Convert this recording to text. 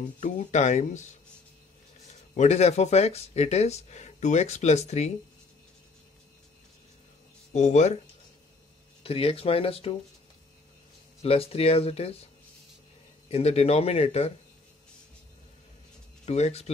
2 times, what is f of x? It is 2x plus 3 over 3x minus 2 plus 3 as it is. In the denominator, 2x.